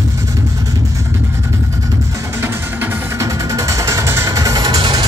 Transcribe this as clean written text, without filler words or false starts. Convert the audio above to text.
(no speech)